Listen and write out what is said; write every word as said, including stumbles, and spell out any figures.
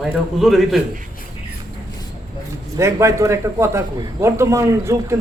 এটা জোরে দিতে হইব। দেখ ভাই, তোর একটা কথা কই, বর্তমান যুগ কিন্তু।